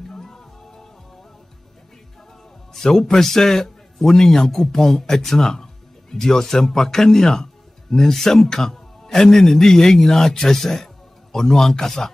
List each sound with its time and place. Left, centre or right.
0.1 s music: centre
2.7 s a man's voice: centre